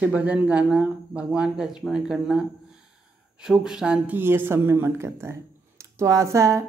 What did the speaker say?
भजन गाना, भगवान का स्मरण करना, सुख शांति, ये सब में मन करता है। तो आशा।